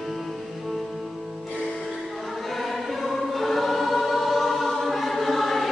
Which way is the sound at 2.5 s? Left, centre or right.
Centre.